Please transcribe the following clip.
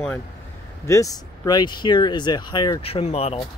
This right here is a higher trim model.